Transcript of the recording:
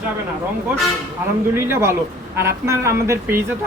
যাবে না, রং কস আলহামদুলিল্লাহ ভালো। আর আপনার আমাদের পেজে তো।